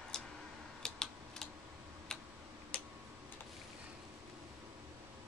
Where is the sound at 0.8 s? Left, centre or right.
Centre.